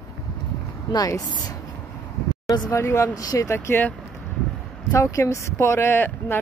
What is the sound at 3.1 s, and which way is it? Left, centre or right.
Speech, left.